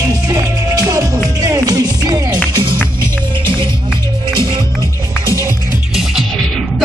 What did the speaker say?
Shit. Nasty shit.